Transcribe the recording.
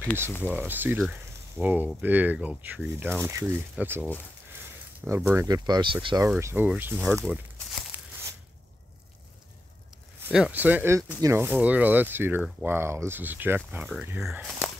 Piece of cedar. Whoa, big old tree, down tree. That'll burn a good 5-6 hours. Oh, there's some hardwood. Yeah, so, you know, oh, look at all that cedar. Wow, this is a jackpot right here.